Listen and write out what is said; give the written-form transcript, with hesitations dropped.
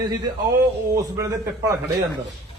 سی تے اوہ اس ویلے دے پپل کھڑے اندر۔